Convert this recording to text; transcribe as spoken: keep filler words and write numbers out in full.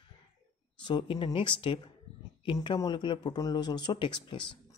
So in the next step, intramolecular proton loss also takes place.